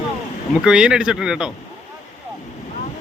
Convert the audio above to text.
നമുക്ക് മീൻ അടിച്ചിട്ടുണ്ട് കേട്ടോ.